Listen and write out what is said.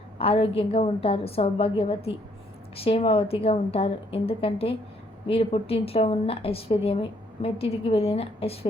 ఆరోగ్యంగా ఉంటారు. సౌభాగ్యవతి, క్షేమవతిగా ఉంటారు. ఎందుకంటే మీరు పుట్టింట్లో ఉన్న ఐశ్వర్యమే మెట్టింటికి వెళ్ళిన ఐశ్వర్యం.